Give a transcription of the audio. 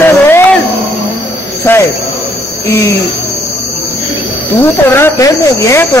Alrededor. ¿Sabes? Y tú podrás verme bien, pero